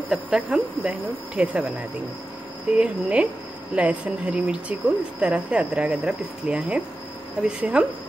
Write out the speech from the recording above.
तब तक हम बहनों ठेसा बना देंगे। तो ये हमने लहसुन हरी मिर्ची को इस तरह से अदरा गदरा पीस लिया है। अब इसे हम